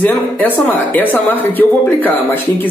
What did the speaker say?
Essa marca aqui eu vou aplicar, mas quem quiser